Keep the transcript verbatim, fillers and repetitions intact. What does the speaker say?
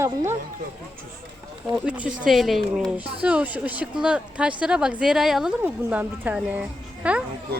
Bunlar? O üç yüz T L'ymiş. Su, şu ışıklı taşlara bak. Zehra'yı alalım mı bundan bir tane? Ha?